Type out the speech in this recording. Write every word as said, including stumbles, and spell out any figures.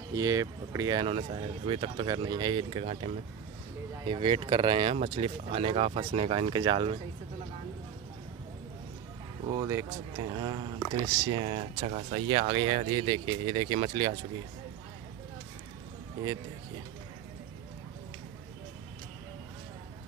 ये पकड़ी है इन्होंने शायद, अभी तक तो खैर नहीं है ये इनके कांटे में। ये वेट कर रहे हैं मछली आने का, फंसने का इनके जाल में। वो देख सकते हैं दृश्य है अच्छा खासा। ये आ गई है, ये देखिए, ये देखिए मछली आ चुकी है, ये देखिए।